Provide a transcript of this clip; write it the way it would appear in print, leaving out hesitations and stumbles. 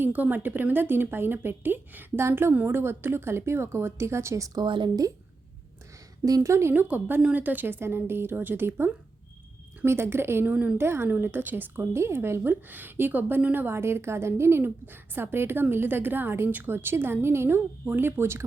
ఇంకో మట్టి ప్రమిద దీనిపైన పెట్టి దాంట్లో 3 ఒత్తులు కలిపి ఒక ఒత్తిగా చేసుకోవాలండి. దీంట్లో నేను కొబ్బరి నూనెతో చేశానండి ఈరోజు దీపం. మీ దగ్గర ఏ నూనె ఉంటే ఆ నూనెతో చేసుకోండి, అవైలబుల్. ఈ కొబ్బరి నూనె వాడేది కాదండి, నేను సపరేట్గా మిల్లు దగ్గర ఆడించుకొచ్చి దాన్ని నేను ఓన్లీ పూజకు.